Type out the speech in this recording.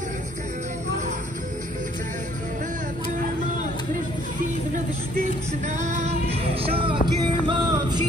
Season of the sticks and I saw your mom. She